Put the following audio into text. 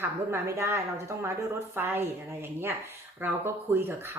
ขับรถมาไม่ได้ เราจะต้องมาด้วยรถไฟอะไรอย่างเงี้ย เราก็คุยกับเขา